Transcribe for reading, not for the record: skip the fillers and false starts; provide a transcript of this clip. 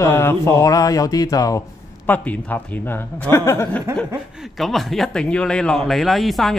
貨啦，有啲就不便拍片啦。咁啊，一定要你落嚟啦！呢3日。